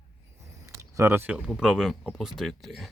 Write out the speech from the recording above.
Зараз його попробуємо опустити.